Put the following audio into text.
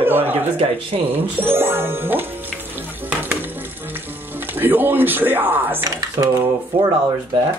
Go ahead and give this guy change. So $4 back.